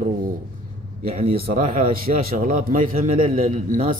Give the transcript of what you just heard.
يعني صراحة أشياء شغلات ما يفهمها الا الناس.